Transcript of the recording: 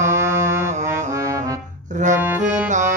रखना।